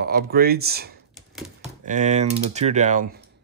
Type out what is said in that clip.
Upgrades and the teardown.